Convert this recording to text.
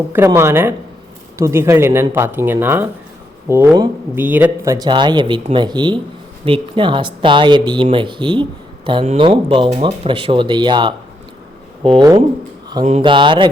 உக்கிரமான துதிகள் என்னன்னு பார்த்தீங்கன்னா, ஓம் வீரத்வஜாய வித்மஹி விக்னஹஸ்தாய தீமஹி தன்னோ பௌம பிரசோதயா. ஓம் அங்கார.